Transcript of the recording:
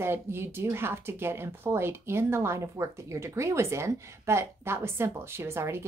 You do have to get employed in the line of work that your degree was in, but that was simple. She was already